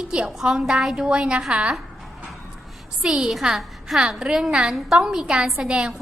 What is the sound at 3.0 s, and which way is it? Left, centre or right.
A woman's voice, centre.